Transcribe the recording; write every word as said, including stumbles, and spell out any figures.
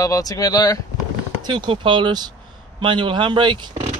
Volt cigarette lighter, two cup holders, manual handbrake.